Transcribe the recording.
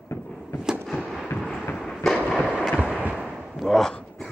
Oh.